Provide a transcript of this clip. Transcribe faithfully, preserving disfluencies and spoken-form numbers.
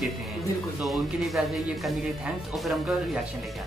देते हैं, बिल्कुल। तो उनके लिए वैसे ये करने के लिए thanks. और फिर हमका रिएक्शन लेके आते हैं।